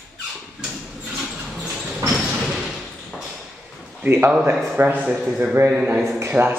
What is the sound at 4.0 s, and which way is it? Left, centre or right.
Speech, right.